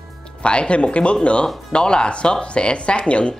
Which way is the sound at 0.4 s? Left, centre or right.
Left.